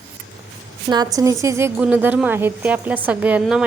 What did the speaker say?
नाचणीचे जे गुणधर्म आहेत ते आपल्या सगळ्यांना.